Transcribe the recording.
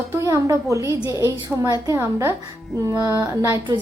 যতই আমরা বলি যে এই সময়তে আমরা নাইট্রোজেন।